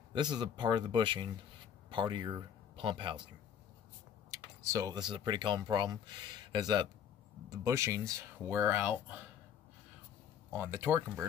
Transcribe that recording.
This is a part of the bushing, part of your pump housing. So this is a pretty common problem, is that the bushings wear out on the torque converter.